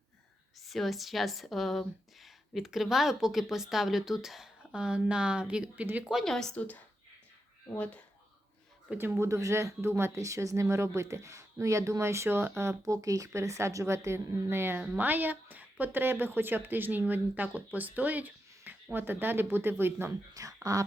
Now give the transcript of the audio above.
Все, зараз відкриваю, поки поставлю тут на підвіконня, ось тут. От. Потім буду вже думати, що з ними робити. Ну, я думаю, що поки їх пересаджувати немає потреби, хоча б тиждень вони так от постоять. От, а далі буде видно. А